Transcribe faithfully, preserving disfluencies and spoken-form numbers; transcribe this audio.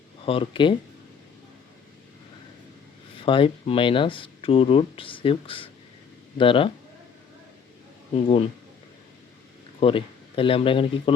হরকে five minus two root six দ্বারা গুণ করে। তাহলে আমরা এখানে কি করলাম?